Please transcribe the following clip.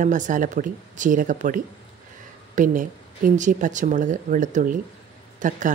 മസാലപ്പൊടി, ജീരകപ്പൊടി, പിന്നെ ഇഞ്ചി, പച്ചമുളക്, വെളുത്തുള്ളി, തക്കാളി.